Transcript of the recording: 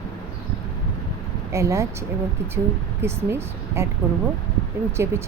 এলাচ এবং কিছু কিশমিশ অ্যাড করব এবং চেপে।